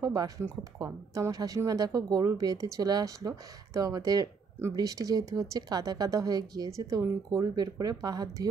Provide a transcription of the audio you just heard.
বাসন খুব কম। তো আমার শাশুড়ি মা দেখো গরু বেঁধে চলে আসলো। তো আমাদের বৃষ্টি যেহেতু হচ্ছে কাদা কাদা হয়ে গিয়েছে, তো উনি গরু বের করে পা হাত ধুয়ে।